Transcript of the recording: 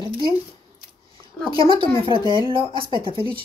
Ho chiamato mio fratello, aspetta Felice.